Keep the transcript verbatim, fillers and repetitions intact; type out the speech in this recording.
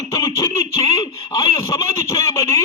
రక్తము చిందించి ఆయన సమాధి చేయబడి.